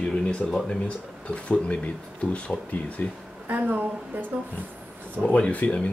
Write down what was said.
Urinates a lot, that means the food may be too salty, you see. I know, there's no What you feed, I mean.